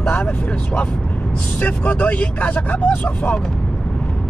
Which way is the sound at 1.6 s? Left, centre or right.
Left.